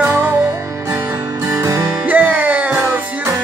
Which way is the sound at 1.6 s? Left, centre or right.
Right.